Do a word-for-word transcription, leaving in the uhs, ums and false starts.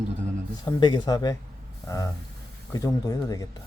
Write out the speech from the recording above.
정도 되겠는데? 삼백에 사백? 아, 그 정도 해도 되겠다.